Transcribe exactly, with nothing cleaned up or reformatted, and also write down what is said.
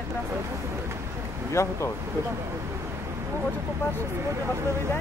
Я готовий. Отже, по-перше, сьогодні важливий день.